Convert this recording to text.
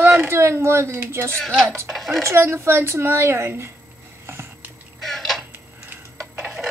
I'm doing more than just that. I'm trying to find some iron.